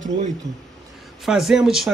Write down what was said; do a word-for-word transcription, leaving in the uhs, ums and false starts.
oito. Fazemos.